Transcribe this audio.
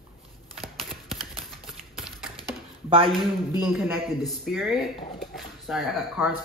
By you being connected to spirit. Sorry, I got cards.